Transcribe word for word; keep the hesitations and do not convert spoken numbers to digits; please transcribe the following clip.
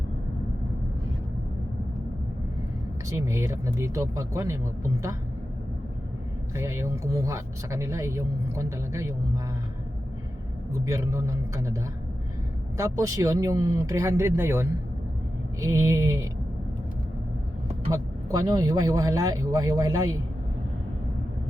Kasi mahirap na dito pag kwan eh, magpunta. Kaya yung kumuha sa kanila eh, yung kwan talaga, yung uh, gobyerno ng Canada. Tapos yon, yung three hundred na yon, eh mag kuano, hiwa-hiwalay, hiwa-hiwalay.